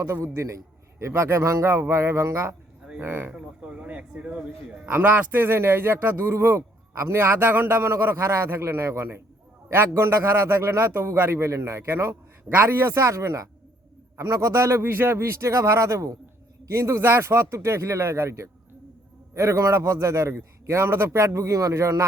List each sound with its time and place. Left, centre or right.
0.0 s a man's voice: right
3.0 s a man's voice: right
3.3 s a man's voice: centre; by 22.0 s right